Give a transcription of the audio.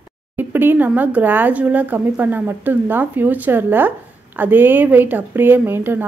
இப்படி நம்ம கிராஜுவலாக கம்மி பண்ணால் மட்டும்தான் ஃப்யூச்சரில் அதே வெயிட் அப்படியே மெயின்டைன்.